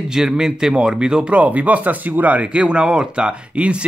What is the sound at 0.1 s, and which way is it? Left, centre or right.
Speech, centre.